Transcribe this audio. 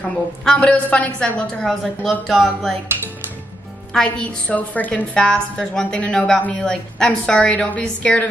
Crumbl. But it was funny because I looked at her, I was like, look dog, like, I eat so freaking fast. If there's one thing to know about me, like, I'm sorry, don't be scared of